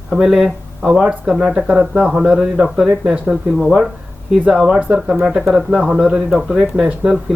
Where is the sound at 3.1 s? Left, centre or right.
Centre.